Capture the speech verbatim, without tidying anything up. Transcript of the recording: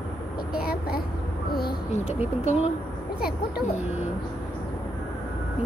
Ini apa? Ini. Eh, tak boleh pegang lah. Masa aku tu. Hmm.